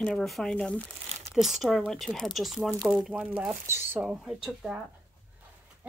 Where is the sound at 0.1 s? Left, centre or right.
Centre.